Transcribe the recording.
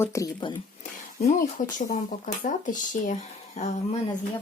Потрібен. Ну і хочу вам показати ще, в мене з'явився.